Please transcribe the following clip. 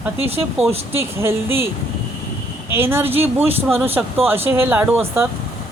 अतिशय पौष्टिक, healthy, energy boost म्हणू शकतो असे हे लाडू असतात.